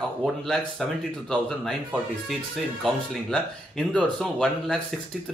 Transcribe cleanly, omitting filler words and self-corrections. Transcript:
1,72,940 seats in கவுன்சிலிங்கில். இந்த வருஷம் 1,63.